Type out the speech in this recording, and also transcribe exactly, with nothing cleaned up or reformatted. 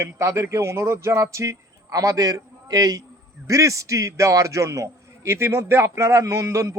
তাদেরকে অনুরোধ জানাচ্ছি আমাদের এই ব্রিজটি দেওয়ার জন্য। ইতিমধ্যে আপনারা নন্দনপুর।